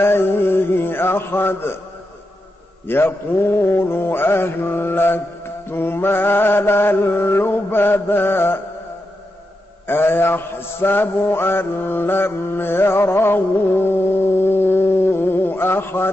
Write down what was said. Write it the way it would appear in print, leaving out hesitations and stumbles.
عَلَيْهِ أَحَدٌ. يَقُولُ أَهْلَكْتُ مَالًا لُّبَدًا. أَيَحْسَبُ أَن لَّمْ يَرَهُ أَحَدٌ؟